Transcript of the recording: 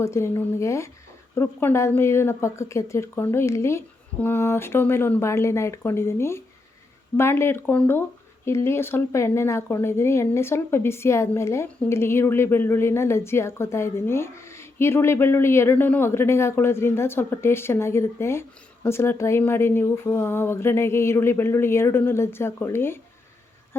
ನುಣ್ಣಗೆ ರುಬ್ಕೊಂಡಾದ್ಮೇಲೆ ಇದನ್ನು ಪಕ್ಕಕ್ಕೆ ಎತ್ತಿಟ್ಕೊಂಡು ಇಲ್ಲಿ ಸ್ಟವ್ ಮೇಲೆ ಒಂದು ಬಾಣಲಿನ ಇಟ್ಕೊಂಡಿದ್ದೀನಿ. ಬಾಣಲಿ ಇಟ್ಕೊಂಡು ಇಲ್ಲಿ ಸ್ವಲ್ಪ ಎಣ್ಣೆನ ಹಾಕ್ಕೊಂಡಿದ್ದೀನಿ. ಎಣ್ಣೆ ಸ್ವಲ್ಪ ಬಿಸಿ ಆದಮೇಲೆ ಇಲ್ಲಿ ಈರುಳ್ಳಿ ಬೆಳ್ಳುಳ್ಳಿನ ಲಜ್ಜಿ ಹಾಕ್ಕೋತಾ ಇದ್ದೀನಿ. ಈರುಳ್ಳಿ ಬೆಳ್ಳುಳ್ಳಿ ಎರಡೂ ಒಗ್ಗರಣೆಗೆ ಹಾಕೊಳ್ಳೋದ್ರಿಂದ ಸ್ವಲ್ಪ ಟೇಸ್ಟ್ ಚೆನ್ನಾಗಿರುತ್ತೆ. ಒಂದ್ಸಲ ಟ್ರೈ ಮಾಡಿ ನೀವು. ಒಗ್ಗರಣೆಗೆ ಈರುಳ್ಳಿ ಬೆಳ್ಳುಳ್ಳಿ ಎರಡೂ ಲಜ್ಜಿ ಹಾಕ್ಕೊಳ್ಳಿ.